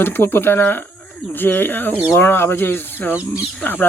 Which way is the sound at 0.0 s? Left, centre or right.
Left.